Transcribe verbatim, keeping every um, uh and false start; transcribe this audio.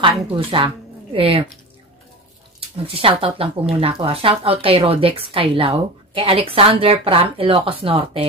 Kain po siya. Eh, magsi-shoutout lang po muna ako. Ha. Shoutout kay Rodex Kailao, kay Alexander from Ilocos Norte.